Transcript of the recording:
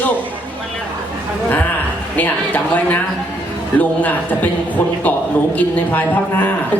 ลูก เนี่ยจำไว้นะ ลุงอ่ะจะเป็นคนเกาะหนูกินในภายภาคหน้า